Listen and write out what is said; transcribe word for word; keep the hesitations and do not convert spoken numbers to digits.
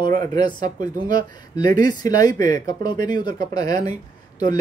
और एड्रेस सब कुछ दूंगा। लेडीज़ सिलाई पे है, कपड़ों पे नहीं, उधर कपड़ा है नहीं। तो।